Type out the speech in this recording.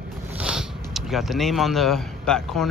You got the name on the back corner.